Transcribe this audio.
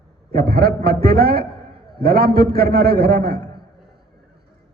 त्या भारत मातेला ललांभूत करणारं घराणं.